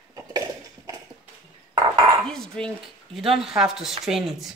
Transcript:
This drink, you don't have to strain it.